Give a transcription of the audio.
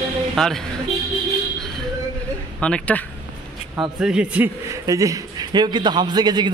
আর অনেকটা হাঁপসে গেছি, এই যে এও কিন্তু হাঁপসে গেছে কিন্তু।